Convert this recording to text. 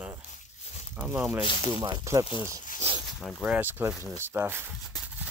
I normally do my clippings, my grass clippings and stuff.